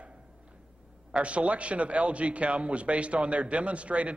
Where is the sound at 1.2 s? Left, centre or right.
Right.